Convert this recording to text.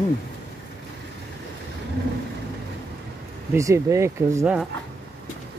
Busy bakers that.